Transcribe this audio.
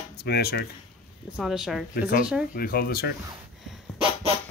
It's banana shark. It's not a shark. Is it a shark? They call it a shark.